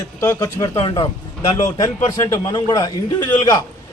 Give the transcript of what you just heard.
ఎంతో ఖర్చు పెడుతూ ఉంటాం. దాంట్లో 10% మనం కూడా ఇండివిజువల్గా.